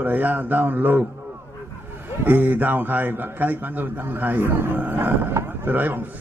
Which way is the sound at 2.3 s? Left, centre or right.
Right.